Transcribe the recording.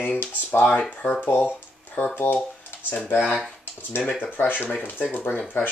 Spy, purple, purple, send back. Let's mimic the pressure, make them think we're bringing pressure.